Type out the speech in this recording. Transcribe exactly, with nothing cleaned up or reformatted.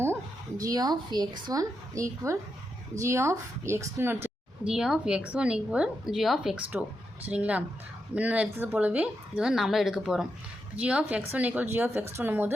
G of x one equal g of x two எடுத்து g of x one equal g of x two சரிங்களா முன்ன எடுத்தது போலவே இது வந்து நம்மளே எடுக்க போகிறோம் g of x one equal g of x two போது.